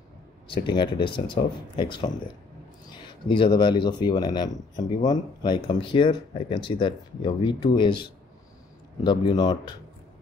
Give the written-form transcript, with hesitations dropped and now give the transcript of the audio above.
sitting at a distance of x from there. So these are the values of V1 and MB1. When I come here, I can see that your V2 is W naught.